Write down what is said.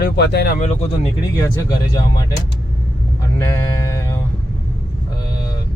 પતાવીને અમે લોકો તો નીકળી ગયા છે ઘરે જવા માટે અને.